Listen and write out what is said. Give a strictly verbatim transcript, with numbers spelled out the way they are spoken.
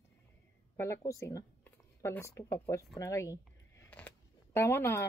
Para la cocina. Para la estufa, puedes poner ahí. Estaban a